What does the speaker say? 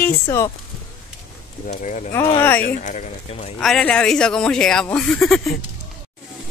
Eso. Te la regalo. Ay. Ahora cuando estemos ahí. Ahora le aviso cómo llegamos.